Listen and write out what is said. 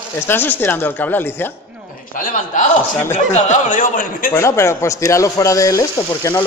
¿Estás estirando el cable, Alicia? No. Está levantado. Está levantado, lo llevo por el medio. Bueno, pero pues tíralo fuera del esto, ¿por qué no lo